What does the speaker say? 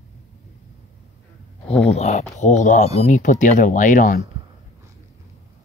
Hold up, hold up. Let me put the other light on.